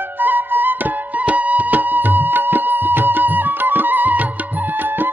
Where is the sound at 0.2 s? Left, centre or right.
Right.